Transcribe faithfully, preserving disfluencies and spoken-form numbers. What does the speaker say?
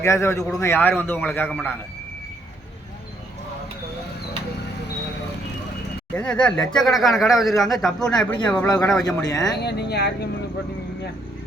கேஸை வச்சு கொடுங்க, யாரும் வந்து உங்களை கேட்க மாட்டாங்க. ஏங்க இதான் லட்சக்கணக்கான கடை வச்சுருக்காங்க, தப்புன்னா எப்படிங்க இவ்வளோ கடை வைக்க முடியும்? ஏங்க நீங்கள் ஆர்கியூமெண்ட் பண்ணுவீங்க?